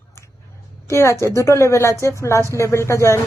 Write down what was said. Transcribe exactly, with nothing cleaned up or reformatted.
ঠিক আছে, দুটো লেভেল আছে, লাস্ট লেভেলটা জয়েন।